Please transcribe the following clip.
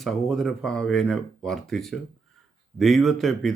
സഹോദരഭാവേന വർത്തിച്ച് ദൈവത്തെ.